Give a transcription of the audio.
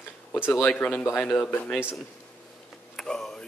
What's it like running behind a Ben Mason?